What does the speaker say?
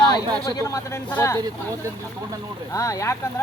ಇದ್ರ ಬಗ್ಗೆ ಮಾತಾಡೇನಿ ಸರ್. ತಗೋತೀರಿ, ತಗೊಂಡ್ಮೇಲೆ ನೋಡ್ರಿ. ಹಾ, ಯಾಕಂದ್ರ.